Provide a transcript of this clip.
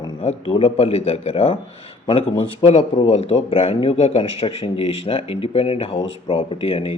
ఉన్న దూలపల్లి దగ్గర మనకు మున్సిపల్ అప్రూవల్తో బ్రాండ్ న్యూగా కన్స్ట్రక్షన్ చేసిన independent house property అనేది.